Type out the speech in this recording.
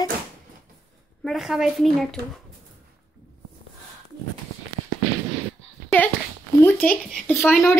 Maar daar gaan we even niet naartoe. Moet ik de final.